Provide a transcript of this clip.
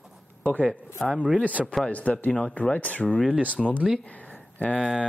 Okay, I'm really surprised that, you know, it writes really smoothly.